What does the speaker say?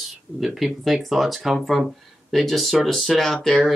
That people think thoughts come from. They just sort of sit out there.